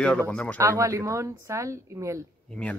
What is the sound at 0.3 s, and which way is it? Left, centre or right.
Speech, centre.